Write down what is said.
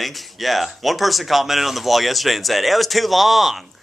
Yeah. One person commented on the vlog yesterday and said, it was too long.